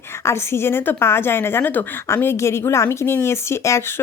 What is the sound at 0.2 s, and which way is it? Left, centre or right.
A woman's voice, left.